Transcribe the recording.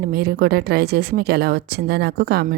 మీరు కూడా ట్రై చేసి మీకు ఎలా వచ్చిందో నాకు కామెంట్.